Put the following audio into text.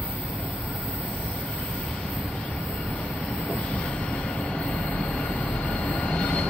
(no speech)